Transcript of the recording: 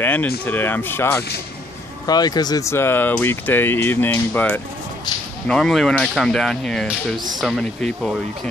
Abandoned today, I'm shocked. Probably because it's a weekday evening, but normally when I come down here, there's so many people, you can't.